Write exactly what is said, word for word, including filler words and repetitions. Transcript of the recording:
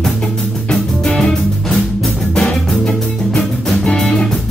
(no speech)